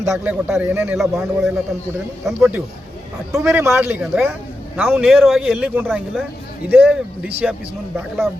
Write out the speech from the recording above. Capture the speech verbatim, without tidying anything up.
ದಾಖಲೆ ಕೊಟ್ಟಾರೆ, ಏನೇನಿಲ್ಲ ಬಾಂಡ್ಗಳೆಲ್ಲ ತಂದು ಕೊಟ್ರಿ, ತಂದು ಕೊಟ್ಟಿವಿ. ಅಟ್ಟು ಮೀರಿ ಮಾಡ್ಲಿಕ್ಕಂದ್ರೆ ನಾವು ನೇರವಾಗಿ ಎಲ್ಲಿ ಕುಂಡ್ರಂಗಿಲ್ಲ. ಇದೇ D C office ಮುಂದೆ ಬಾಕ್ಲ.